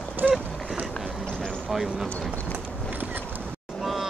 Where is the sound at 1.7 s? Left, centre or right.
Centre.